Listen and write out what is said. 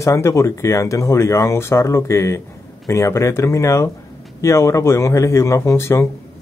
Interesante porque antes nos obligaban a usar lo que venía predeterminado y ahora podemos elegir una función.